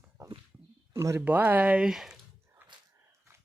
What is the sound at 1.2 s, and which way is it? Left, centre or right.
Speech, right.